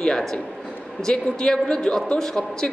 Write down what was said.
আছে, যে কুটিয়াগুলো যত সবচেয়ে।